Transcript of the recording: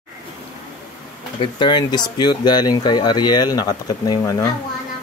Return dispute galing kay Ariel. Nakatakip na yung ano.